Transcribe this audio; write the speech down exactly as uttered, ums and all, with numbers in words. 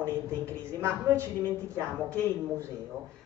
Un ente in crisi, ma noi ci dimentichiamo che il museo